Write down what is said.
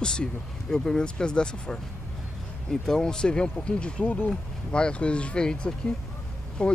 Possível. Eu pelo menos penso dessa forma. Então você vê um pouquinho de tudo, várias coisas diferentes aqui. Como eu